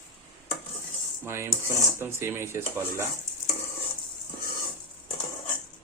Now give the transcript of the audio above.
మనం వేపుకున్న మొత్తం సేమియా వేసేసుకోవాలి ఇలా.